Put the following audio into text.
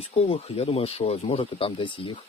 Військових, я думаю, що зможете там десь їх.